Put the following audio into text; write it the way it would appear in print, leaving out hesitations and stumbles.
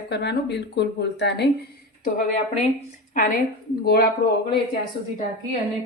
કરવાનું બિલકુલ ભૂલતા નહીં. તો હવે આપણે આને ગોળ આપણો ઓગળે ત્યાં સુધી ઢાંકી અને